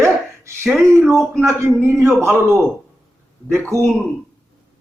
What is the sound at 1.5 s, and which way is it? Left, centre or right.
A man's voice, right.